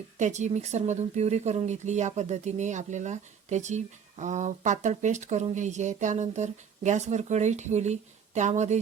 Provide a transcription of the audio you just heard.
त्याची मिक्सरमधून प्युरी करून घेतली. या पद्धतीने आपल्याला त्याची पातळ पेस्ट करून घ्यायची आहे. त्यानंतर गॅसवर कढई ठेवली, त्यामध्ये.